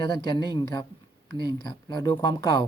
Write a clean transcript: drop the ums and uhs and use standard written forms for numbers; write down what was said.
ท่านจะนิ่งครับ นิ่งครับ เราดูความเก่า